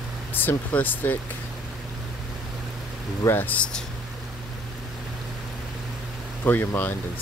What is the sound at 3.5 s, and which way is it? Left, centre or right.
Speech, centre.